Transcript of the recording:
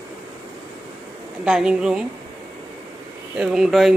Dining room এবং drawing.